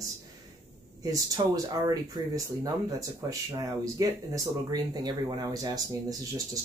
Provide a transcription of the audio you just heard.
His toe is already previously numbed. That's a question I always get. And this little green thing everyone always asks me, and this is just to